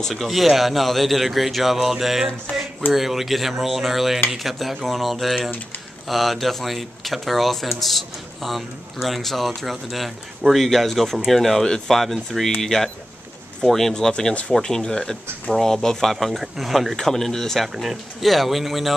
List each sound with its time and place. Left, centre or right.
0.1 s speech: centre
13.9 s speech: centre
15.5 s speech: centre
16.9 s speech: centre